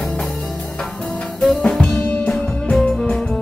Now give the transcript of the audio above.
(no speech)